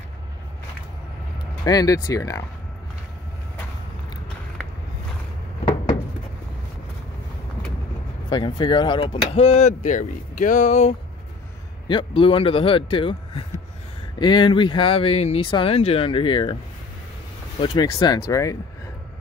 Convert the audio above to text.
And it's here now. If I can figure out how to open the hood, there we go. Yep, blue under the hood too. And we have a Nissan engine under here, which makes sense, right?